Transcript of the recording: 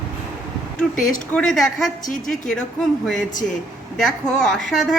একটু টেস্ট করে দেখাচ্ছি যে কীরকম হয়েছে। দেখো, অসাধারণ।